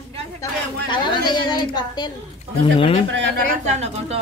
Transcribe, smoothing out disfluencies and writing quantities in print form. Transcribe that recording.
Acaba de llegar el pastel. No sé por qué, pero ya ando arrasando con todo.